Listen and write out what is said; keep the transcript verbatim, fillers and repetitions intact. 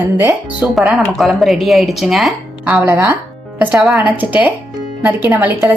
வந்து சூப்பராக நம்ம குழம்பு ரெடி ஆயிடுச்சுங்க. அவ்வளோதான். இப்போ ஸ்டவ்வை அணைச்சிட்டு நறுக்கின மல்லித்தழை.